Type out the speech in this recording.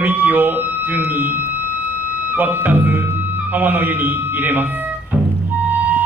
みきを順に沸き立つ釜の湯に入れます。